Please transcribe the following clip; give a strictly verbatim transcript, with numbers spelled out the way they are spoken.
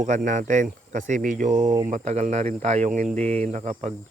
Natin kasi medyo matagal na rin tayong hindi nakapag.